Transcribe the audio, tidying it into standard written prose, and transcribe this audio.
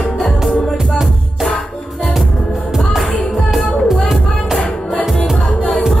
Them river, them.